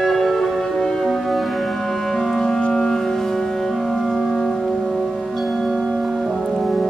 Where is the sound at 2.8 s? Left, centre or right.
Centre.